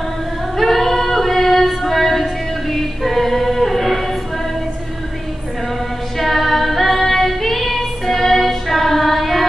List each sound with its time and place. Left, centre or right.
0.6 s female singing: centre
3.0 s singing: centre
6.1 s female singing: centre